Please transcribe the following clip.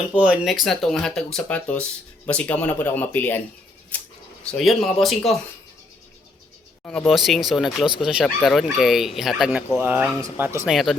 Po, next na to nga hatag og sapatos, basig kamo na pud ako mapilian. So yun mga bossing ko. Mga bossing, so nag-close ko sa shop karon kay ihatag na ko ang sapatos na ihatod.